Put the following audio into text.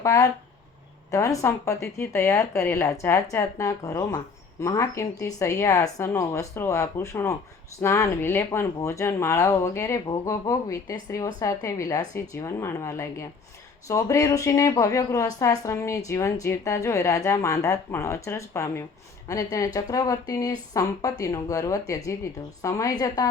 અપાર ધન સંપત્તિથી તૈયાર કરેલા જાત જાતના ઘરોમાં મહાકિંમતી શય્યા, આસનો, વસ્ત્રો, આભૂષણો, સ્નાન, વિલેપન, ભોજન, માળાઓ વગેરે ભોગોભોગ વિતે સ્ત્રીઓ સાથે વિલાસી જીવન માણવા લાગ્યા. સૌભરી ઋષિને ભવ્ય ગૃહસ્થાશ્રમી જીવન જીવતા જોઈ રાજા માંધાત પણ અચરજ પામ્યો અને તેણે ચક્રવર્તીની સંપત્તિનો ગર્વ ત્યજી દીધો. સમય જતાં.